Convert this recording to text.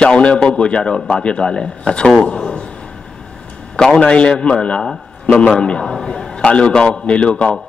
ရှောင်တဲ့ပုဂ္ဂိုလ်ကြတော့ဘာဖြစ်သွားလဲအဆိုးကောင်းတိုင်းလဲမှန်လားမမှန်ပြန်စားလို့ကောင်းနေလို့ကောင်း။